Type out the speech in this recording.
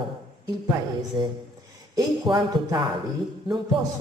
Il paese e in quanto tali non possono.